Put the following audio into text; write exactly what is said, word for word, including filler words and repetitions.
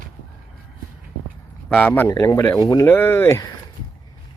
ปลามันก็ยังไม่ได้เอาหุ่นเลย